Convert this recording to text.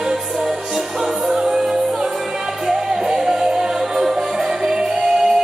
I'm sorry, sorry again.